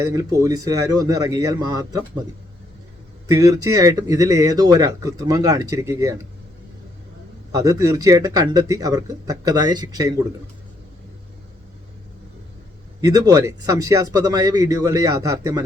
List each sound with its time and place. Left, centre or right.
0.0 s speech: centre
3.2 s speech: centre
7.5 s speech: centre
13.0 s speech: centre